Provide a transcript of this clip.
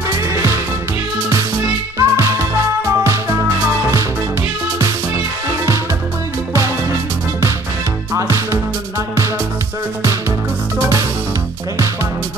I searched the nightclub, searched the liquor store, can't find me.